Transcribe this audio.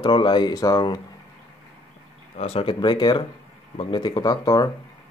Control ay isang circuit breaker, magnetic contactor.